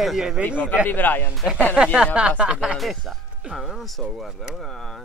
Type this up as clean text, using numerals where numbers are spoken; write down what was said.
Tipo Kobe Bryant, perché non vieni a basket da noi? Ah, ma non so, guarda, ora.